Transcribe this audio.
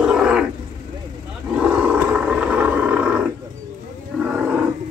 (no speech)